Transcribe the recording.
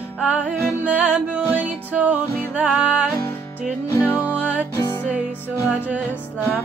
I remember when you told me that, didn't know what to say, so I just laughed.